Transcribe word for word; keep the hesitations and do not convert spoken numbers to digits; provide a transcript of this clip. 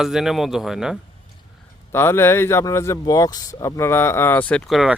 পাঁচ দিনের মধ্যে হয় না? তাহলে এই যে আপনারা যে বক্স আপনারা সেট করে রাখেন।